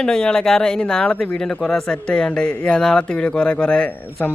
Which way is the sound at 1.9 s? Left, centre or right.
Left.